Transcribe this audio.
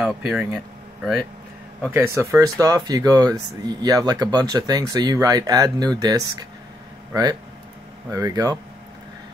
Appearing it, right? Okay, so first off, you have like a bunch of things. So you write add new disk, right? There we go.